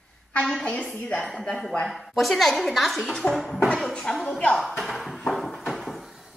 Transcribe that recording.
Honey, can you see that? That's why. 我现在就是拿水一冲，它就全部都掉了。